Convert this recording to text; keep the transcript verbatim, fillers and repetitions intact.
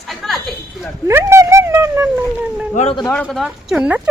না না না না না না না না। ধর ওকে, ধর ওকে, ধর। চোন্না।